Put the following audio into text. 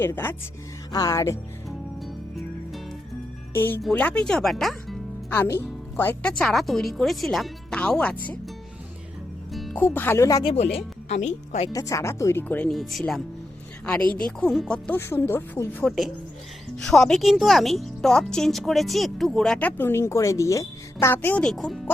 গাছ। আর এই গোলাপি জবাটা আমি কয়েকটা চারা তৈরি করেছিলাম, তাও আছে। খুব ভালো লাগে বলে আমি কয়েকটা চারা তৈরি করে নিয়েছিলাম। আর এই দেখুন কত সুন্দর ফুল ফোটে। সবে কিন্তু আমি টব চেঞ্জ করেছি, একটু গোড়াটা প্রুনিং করে দিয়ে, তাতেও দেখুন।